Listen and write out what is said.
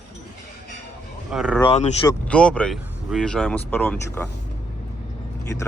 Раночок добрий. Виїжджаємо з паромчика. І